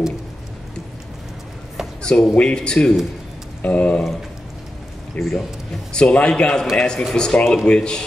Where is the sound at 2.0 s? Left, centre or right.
Centre.